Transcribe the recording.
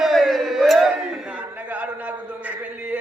నా అన్నగాడు నాకు దొంగ పెళ్లి.